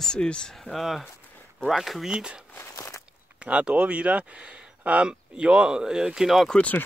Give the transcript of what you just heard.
Das ist Rockweed. Auch da wieder. Ja, genau, kurzen.